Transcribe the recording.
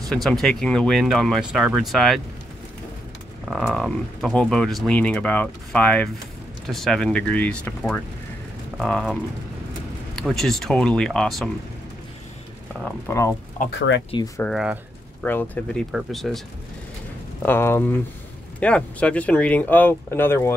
Since I'm taking the wind on my starboard side, the whole boat is leaning about 5 to 7 degrees to port, which is totally awesome. But I'll correct you for relativity purposes. Yeah, so I've just been reading. Oh, another one.